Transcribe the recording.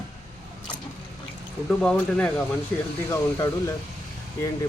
Food బాగుంటేనే మనిషి హెల్తీగా ఉంటాడు. ఏంటి?